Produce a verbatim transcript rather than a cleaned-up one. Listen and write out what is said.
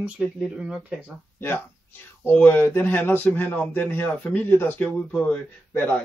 Lidt, lidt yngre klasser. Ja, og øh, den handler simpelthen om den her familie, der skal ud på, øh, hvad der.